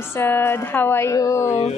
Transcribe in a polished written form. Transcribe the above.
Sir, how are you?